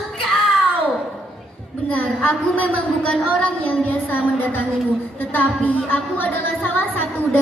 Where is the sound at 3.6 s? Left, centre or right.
Left.